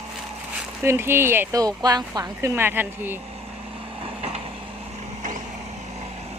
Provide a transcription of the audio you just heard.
พื้นที่ใหญ่โตกว้างขวางขึ้นมาทันที